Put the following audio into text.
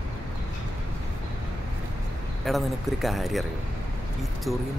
എടാ, നിനക്കൊരു കാര്യം അറിയോ? ഈ ചൊറിയുന്ന